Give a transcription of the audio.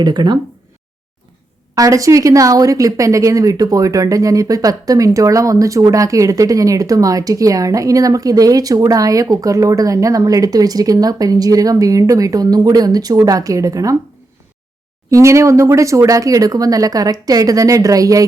എടുക്കണം. അടച്ചു വയ്ക്കുന്ന ആ ഒരു ക്ലിപ്പ് എന്റെ കയ്യിൽ നിന്ന് വിട്ടു പോയിട്ടുണ്ട്. ഞാനിപ്പോൾ 10 മിനിറ്റോളം ഒന്ന് ചൂടാക്കി എടുത്തിട്ട് ഞാൻ എടുത്ത് മാറ്റുകയാണ്. ഇനി നമുക്ക് ഇതേ ചൂടായ കുക്കറിലോട്ട് തന്നെ നമ്മൾ എടുത്തു വെച്ചിരിക്കുന്ന പെരിഞ്ജീരകം വീണ്ടും ഇട്ട് ഒന്നും കൂടി ഒന്ന് ചൂടാക്കി എടുക്കണം. ഇങ്ങനെ ഒന്നും കൂടെ ചൂടാക്കി എടുക്കുമ്പോൾ നല്ല കറക്റ്റായിട്ട് തന്നെ ഡ്രൈ ആയി.